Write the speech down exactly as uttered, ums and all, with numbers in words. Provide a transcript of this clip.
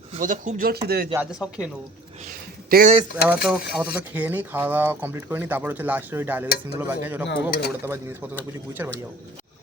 বলতে খুব জোর খিদে হয়েছে, আজ সব খেয়ে নেবো। ঠিক আছে, আবার তো আপাতত খেয়ে নিই, খাওয়া দাওয়া কমপ্লিট করে নিই, তারপর হচ্ছে লাস্টের ওই ডায়লগের সিনগুলো বাকি আছে, ওটা করবো, করে তারপর জিনিসপত্র সব কিছু গুছিয়ে আর বাড়ি যাবো।